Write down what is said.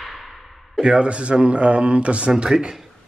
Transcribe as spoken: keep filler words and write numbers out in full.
Ja, das ist ein, ähm, das ist ein Trick.